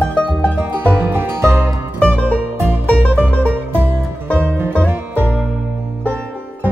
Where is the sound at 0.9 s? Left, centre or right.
Right.